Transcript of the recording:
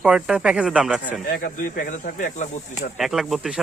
পরেরটা প্যাকেজের দাম রাখছেন। 1 আর 2 প্যাকেজে থাকবে 1,32,000। 1,32,000।